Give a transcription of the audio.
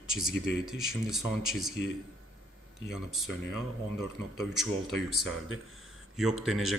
Çizgideydi. Şimdi son çizgi yanıp sönüyor. 14.3 volta yükseldi. Yok denecek.